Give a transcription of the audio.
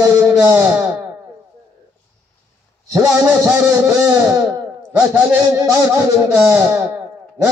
Yerində silahına sarıldı vətənin dar günündə.